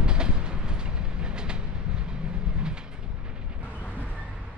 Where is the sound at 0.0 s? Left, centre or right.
Right.